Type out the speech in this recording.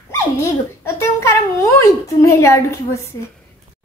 Nem ligo, eu tenho um cara muito melhor do que você.